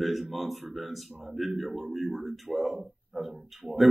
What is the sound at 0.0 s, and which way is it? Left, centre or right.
A man's voice, centre.